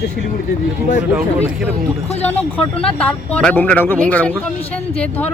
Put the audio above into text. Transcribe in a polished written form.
শিলিগুড়িতে দিয়ে কিভাবে বলছেন? দুঃখজনক ঘটনা। তারপর ভাই, বোমটা ডাউন কর, বোমটা ডাউন কর। কমিশন যে ধরনের।